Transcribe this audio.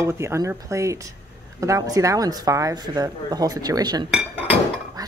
With the underplate. Well, that, see, that one's $5 for the whole situation. Why